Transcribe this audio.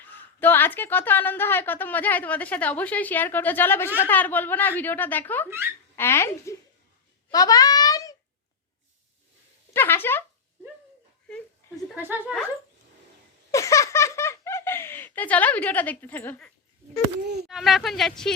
তো আজকে কত আনন্দ হয়, কত মজা হয় তোমাদের সাথে অবশ্যই শেয়ার করবো। তো চলো বেশি কথা আর বলবো না, ভিডিওটা দেখো। এন্ড বাবান একটু হাসো। তো চলো ভিডিওটা দেখতে থাকো। আমরা এখন যাচ্ছি।